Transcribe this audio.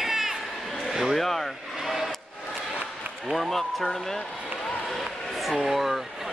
Here we are. Warm-up tournament for